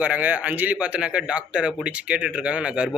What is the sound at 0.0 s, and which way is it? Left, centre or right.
A man's voice, right.